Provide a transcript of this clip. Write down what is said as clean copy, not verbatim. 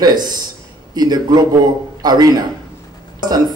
Place in the global arena. And